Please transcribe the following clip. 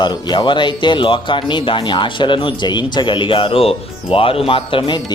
ఎవరైతే లోకాన్ని దాని ఆశలను జయించగలిగారో వారు మాత్రమే.